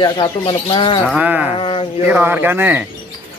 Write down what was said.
Ya, satu manukna. Heeh. Piro hargane?